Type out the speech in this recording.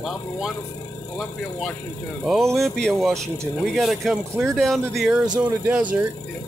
Olympia, Washington. Olympia, Washington. We got to come clear down to the Arizona desert. Yep.